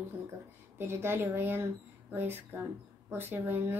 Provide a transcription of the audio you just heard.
Передали военным войскам. После войны.